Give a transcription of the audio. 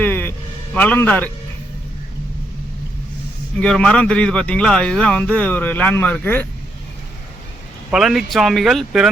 வளர்ந்தார். இங்கே ஒரு மரம் தெரியுது பார்த்தீங்களா? இதுதான் வந்து ஒரு லேண்ட்மார்க்கு. பழனிச்சாமிகள்.